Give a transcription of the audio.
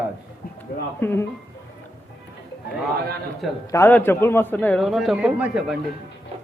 కాదు, చెప్పులు మస్తున్నాయి. ఎడవనా చెప్పులు? బండి.